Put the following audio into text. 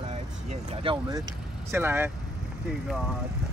来体验一下。这样我们先来这个。